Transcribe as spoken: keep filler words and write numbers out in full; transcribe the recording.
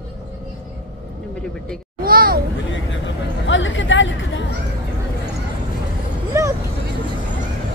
ये मेरे बेटे। Whoa! Oh, look at that, look at that. Look!